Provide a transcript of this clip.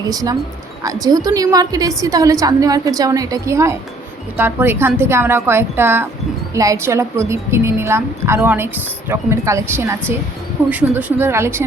গেছিলাম। আর যেহেতু new market এসেছি, তাহলে চাঁদনি মার্কেট যাবো না, এটা কি হয়? তো তারপর এখান থেকে আমরা কয়েকটা লাইট চলা প্রদীপ কিনে নিলাম। আরও অনেক রকমের কালেকশন আছে, খুব সুন্দর সুন্দর কালেকশন।